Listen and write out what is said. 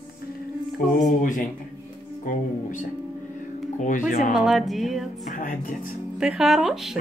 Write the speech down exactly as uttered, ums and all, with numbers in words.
Кузенька. Кузя. Кузя. Кузя молодец. Молодец. Ты хороший.